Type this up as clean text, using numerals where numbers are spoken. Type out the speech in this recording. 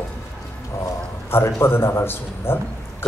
발을 뻗어나갈 수 있는.